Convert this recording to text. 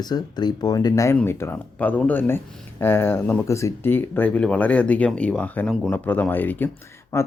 3.9 മീറ്ററാണ്. അപ്പോൾ അതുകൊണ്ട് തന്നെ നമുക്ക് സിറ്റി ഡ്രൈവിൽ വളരെയധികം ഈ വാഹനം ഗുണപ്രദമായിരിക്കും.